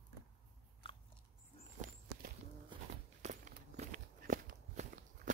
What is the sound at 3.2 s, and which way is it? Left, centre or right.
Walk, right.